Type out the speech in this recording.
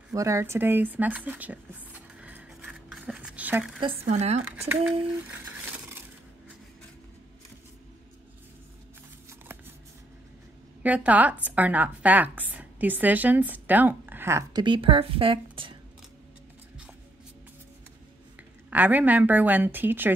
What are today's messages? Let's check this one out today. Your thoughts are not facts. Decisions don't have to be perfect. I remember when teachers